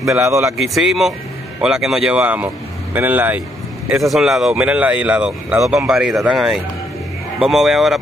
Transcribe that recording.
De las dos, la que hicimos o la que nos llevamos. Mírenla ahí. Esas son las dos, mírenla ahí, las dos. Las dos pamparitas están ahí. Vamos a ver ahora.